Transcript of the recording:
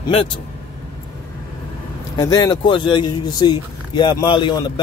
Mental. And then, of course, as you can see, you have MOLLE on the